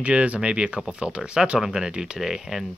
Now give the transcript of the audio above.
And maybe a couple filters. That's what I'm going to do today, and